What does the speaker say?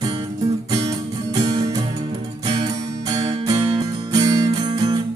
(no speech)